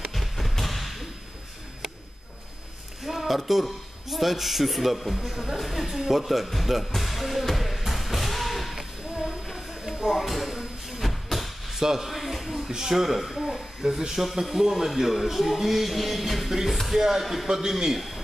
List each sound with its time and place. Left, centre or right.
0.1 s thump: centre
3.1 s a sound: centre
4.1 s speech: centre
5.2 s a man's voice: centre
5.6 s music: centre
9.8 s a sound: centre
10.1 s speech: centre
10.9 s vehicle: centre
11.7 s speech: centre
12.1 s a sound: centre
12.7 s speech: centre
13.8 s a man's voice: centre
17.5 s a man's voice: centre
17.9 s a man's voice: centre